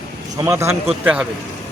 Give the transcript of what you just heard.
সমাধান করতে হবে।